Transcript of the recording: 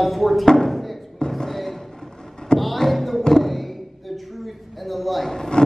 14:6, when he said, I am the way, the truth, and the life.